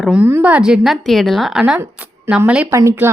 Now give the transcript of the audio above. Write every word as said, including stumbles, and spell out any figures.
ரொம்ப அர்ஜென்ட்னா தேடலாம், ஆனால் நம்மளே பண்ணிக்கலாம்.